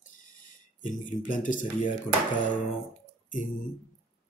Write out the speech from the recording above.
El microimplante estaría colocado en